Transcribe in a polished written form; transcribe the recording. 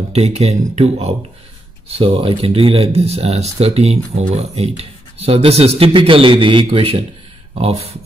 Taken 2 out. So I can rewrite this as 13 over 8. So this is typically the equation of